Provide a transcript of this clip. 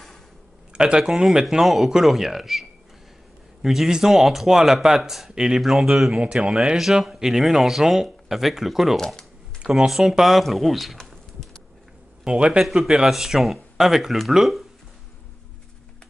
Attaquons-nous maintenant au coloriage. Nous divisons en trois la pâte et les blancs d'œufs montés en neige et les mélangeons avec le colorant. Commençons par le rouge. On répète l'opération avec le bleu.